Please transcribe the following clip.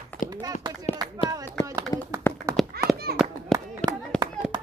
Kako ćemo spavat noćas? Ajde!